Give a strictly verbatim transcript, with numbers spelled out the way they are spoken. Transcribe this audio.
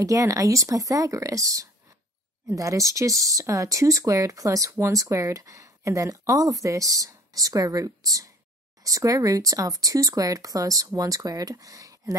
Again, I use Pythagoras, and that is just uh, two squared plus one squared, and then all of this square roots. Square roots of two squared plus one squared, and